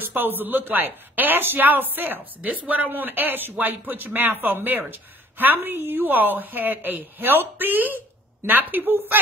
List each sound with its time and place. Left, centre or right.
0.0 s speech: right
2.6 s speech: right
2.9 s speech: right